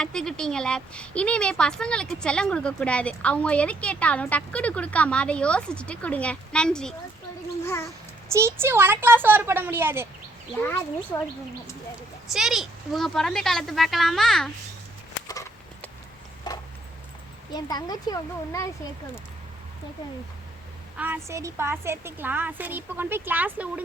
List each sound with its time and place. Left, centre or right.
0.0 s speech: centre
8.3 s a woman's voice: centre
10.6 s speech: centre
12.3 s speech: centre
15.3 s a sound: centre
17.5 s speech: centre
21.0 s a woman's voice: centre